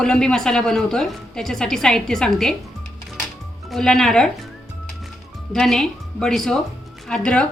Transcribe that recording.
कोलंबी मसाला बनवतोय, त्याच्यासाठी साहित्य सांगते. ओला नारळ, धने, बडीसोप, अद्रक.